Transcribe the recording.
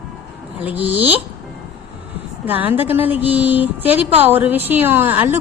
அழகி காந்த கண்ணழகி. சரிப்பா, ஒரு விஷயம், அல்லு.